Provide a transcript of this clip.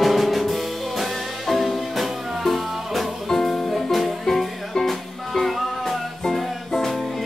When you're out, my heart says.